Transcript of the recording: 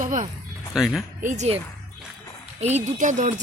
বাবা। তাই না? এই যে এই দুটা দরজা।